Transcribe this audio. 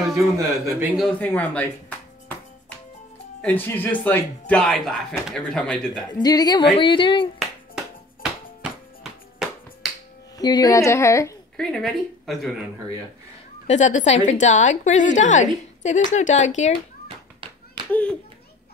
I was doing the bingo thing where I'm like, and she just like died laughing every time I did that. Do it again. What were you doing? You were doing that to her? Karina, ready? I was doing it on her, yeah. Is that the sign for dog? Where's the dog? Ready? Say there's no dog here.